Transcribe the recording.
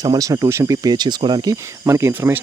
సంబంధించిన tuition fee pay చేసుకోవడానికి మనకి ఇన్ఫర్మేషన్.